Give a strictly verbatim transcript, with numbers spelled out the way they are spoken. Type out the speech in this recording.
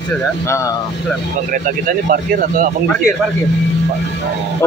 Kan? Ah. Bang, kereta kita ini parkir atau abang di Parkir, parkir. Oh.